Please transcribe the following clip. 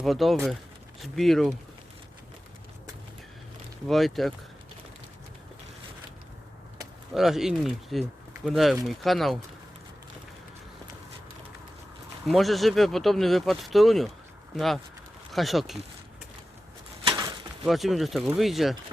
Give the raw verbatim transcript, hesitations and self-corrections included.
Zawodowy, Zbiru, Wojtek oraz inni, którzy oglądają mój kanał. Może zrobię podobny wypad w Toruniu na Hasioki. Zobaczymy, co z tego wyjdzie.